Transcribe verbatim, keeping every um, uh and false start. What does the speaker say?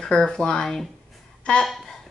Curved line up.